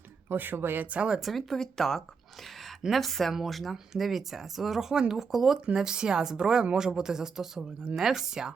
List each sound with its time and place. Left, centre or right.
0.3 s speech: right
0.9 s speech: right
1.2 s speech: centre